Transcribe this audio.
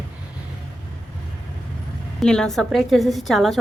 ఇలా సపరేట్ చేసేసి చాలా.